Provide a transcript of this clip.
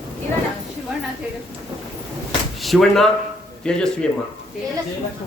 Shivanna Shivanna Tejasvi ಅಮ್ಮ.